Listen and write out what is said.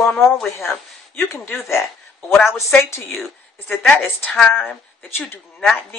Going on with him, you can do that. But what I would say to you is that that is time that you do not need.